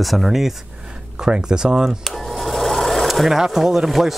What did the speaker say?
This underneath, crank this on. I'm gonna have to hold it in place.